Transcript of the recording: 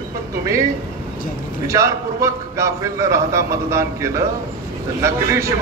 पण तुम्ही विचारपूर्वक गाफील न राहता मतदान केलं तर नकली.